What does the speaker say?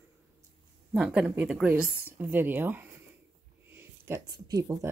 Not going to be the greatest video. Got some people that